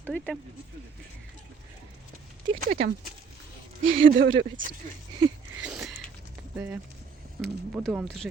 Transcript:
Туйте. Тих тьотям. Добрий вечір. Буду вам дуже.